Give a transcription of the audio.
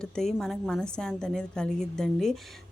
మనకు మనశ్శాంతి అనేది కలిగిద్దండి.